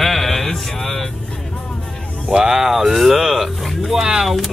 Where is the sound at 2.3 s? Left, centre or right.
Right.